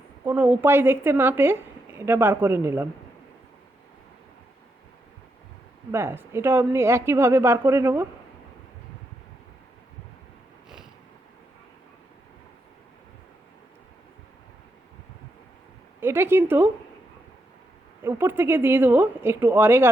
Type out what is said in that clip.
কোনো উপায় দেখতে না পেয়ে এটা বার করে নিলাম। ব্যাস, এটা আপনি একইভাবে বার করে নেব। এটা কিন্তু উপর থেকে দিয়ে দেবো একটু অরেগানো।